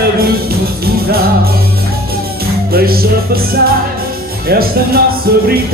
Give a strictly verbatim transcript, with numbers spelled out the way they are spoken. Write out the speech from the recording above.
De Portugal, deixa passar esta nossa brincadeira.